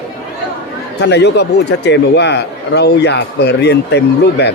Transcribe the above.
ท่านนายกก็พูดชัดเจนบอกว่าเราอยากเปิดเรียนเต็มรูปแบบ